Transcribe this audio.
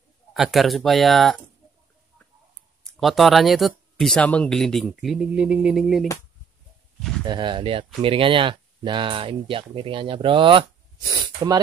Agar supaya kotorannya itu bisa menggelinding, gelinding, gelinding, gelinding, gelinding. Nah, lihat kemiringannya. Nah, ini dia kemiringannya, bro. Kemarin.